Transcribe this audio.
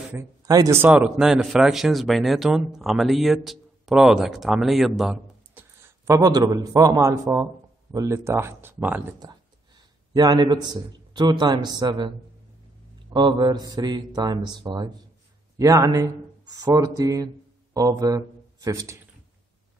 هيدي صاروا اثنين fractions بيناتهم عملية product، عملية ضرب، فبضرب الفوق مع الفوق واللي تحت مع اللي تحت، يعني بتصير 2 times 7 over 3 times 5، يعني 14 over 15.